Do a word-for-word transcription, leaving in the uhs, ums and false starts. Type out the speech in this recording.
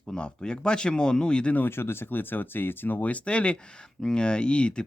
Нафту. Як бачимо, ну, єдине, що досягли, це оцієї цінової стелі м, і типу.